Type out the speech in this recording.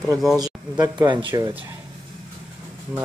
Продолжаем доканчивать.